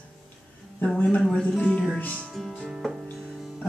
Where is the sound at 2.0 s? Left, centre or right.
Left.